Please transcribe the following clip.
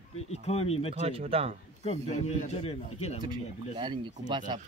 Ikhomi mache. Kha chodang. Kom de chere la. Tsüthri. Lari ni kupa sa.